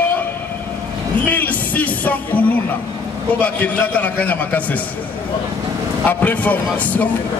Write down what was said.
1600 kuluna oyo bakendaka na Kanyama Kasese après formation.